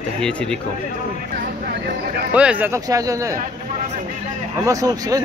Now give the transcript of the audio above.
تحياتي لكم. خويا عزيز عطاك شي حاجة هنايا؟ ما صورتش غير.